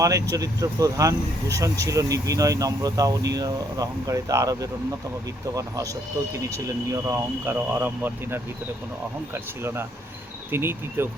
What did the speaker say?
সালমানের চরিত্র প্রধান ভূষণ ছিল বিনয়, নম্রতা ও নিরহংকারিতা। আরবের অন্যতম বিত্তবান হওয়া সত্ত্বেও তিনি ছিলেন নিরহংকার ও আড়ম্বর। তিনার ভিতরে কোনো অহংকার ছিল না। তিনিই তৃতীয়।